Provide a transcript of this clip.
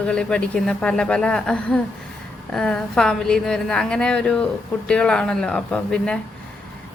പഠിക്കുന്ന പല പല ഫാമിലിയിൽ നിന്ന് വരുന്ന അങ്ങനെ ഒരു കുട്ടികളാണല്ലോ. അപ്പം പിന്നെ.